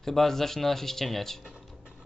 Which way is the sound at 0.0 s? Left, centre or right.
Centre.